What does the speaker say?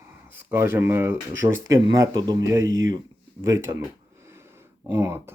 Скажімо, жорстким методом я її витягнув. От.